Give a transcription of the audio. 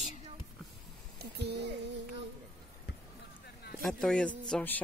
A to jest Zosia.